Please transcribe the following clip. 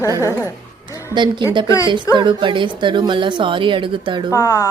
దాని కింద పెట్టేస్తాడు, పడేస్తాడు, మళ్ళా సారీ అడుగుతాడు.